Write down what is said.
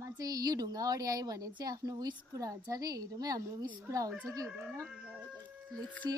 चाहिँ यो ढुङ्गा अड्यायो भने चाहिँ आफ्नो विस पुरा हुन्छ अरे। हेरौँ है, हाम्रो विस पुरा हुन्छ कि हुँदैन। Let's see.